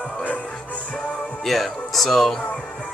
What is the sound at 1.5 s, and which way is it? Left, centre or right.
Speech, centre.